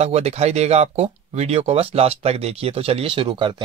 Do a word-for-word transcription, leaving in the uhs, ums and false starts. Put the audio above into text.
हुआ दिखाई देगा आपको। वीडियो को बस लास्ट तक देखिए। तो चलिए शुरू करते हैं।